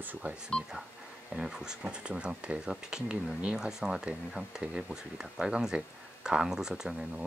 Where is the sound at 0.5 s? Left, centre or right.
Centre.